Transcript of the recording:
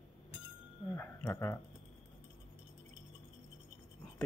แล้วก็